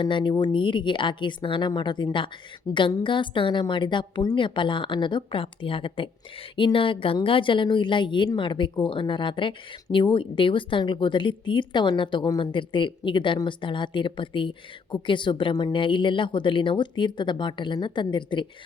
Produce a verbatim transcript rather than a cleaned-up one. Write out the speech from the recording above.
ನೀವು ನೀರಿಗೆ ಹಾಕಿ ಸ್ನಾನ ಮಾಡೋದ್ರಿಂದ ಗಂಗಾ ಸ್ನಾನ ಮಾಡಿದ ಪುಣ್ಯ ಫಲ ಅನ್ನೋದು ಪ್ರಾಪ್ತಿಯಾಗತ್ತೆ. ಇನ್ನು ಗಂಗಾ ಜಲನೂ ಇಲ್ಲ, ಏನು ಮಾಡಬೇಕು ಅನ್ನೋರಾದರೆ ನೀವು ದೇವಸ್ಥಾನಗಳಿಗೆ ಹೋದಲ್ಲಿ ತೀರ್ಥವನ್ನು ತೊಗೊಂಬಂದಿರ್ತೀರಿ. ಈಗ ಧರ್ಮಸ್ಥಳ, ತಿರುಪತಿ, ಕುಕ್ಕೆ ಸುಬ್ರಹ್ಮಣ್ಯ ಇಲ್ಲೆಲ್ಲ ಹೋದಲ್ಲಿ ನಾವು ತೀರ್ಥದ ಬಾಟಲನ್ನು ತಂದಿರ್ತೀರಿ.